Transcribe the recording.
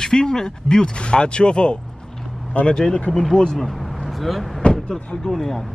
إيش في بيوت؟ عاد شوفوا أنا جاي لكم من بوزنة. زين. انتوا تحلقوني يعني.